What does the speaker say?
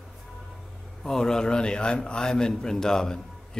Oh, Radharani, I'm in Vrindavan.